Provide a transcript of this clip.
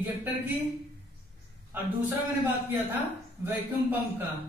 Ejector की, और दूसरा मैंने बात किया था वैक्यूम पंप का।